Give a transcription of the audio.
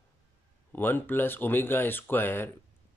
1 plus omega square.